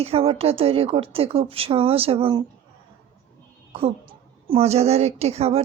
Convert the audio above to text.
এই খাবারটা তৈরি করতে খুব সহজ এবং খুব মজাদার একটি খাবার।